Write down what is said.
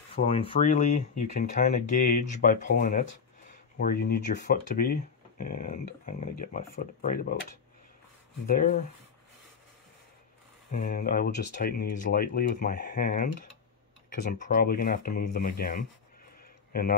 Flowing freely. You can kind of gauge by pulling it where you need your foot to be. And I'm going to get my foot right about there. And I will just tighten these lightly with my hand because I'm probably going to have to move them again. And